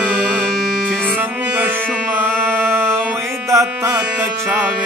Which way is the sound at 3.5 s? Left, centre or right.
Right.